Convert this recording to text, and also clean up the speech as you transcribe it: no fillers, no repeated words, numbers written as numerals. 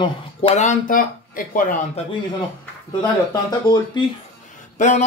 40 e 40, quindi sono in totale 80 colpi. Però.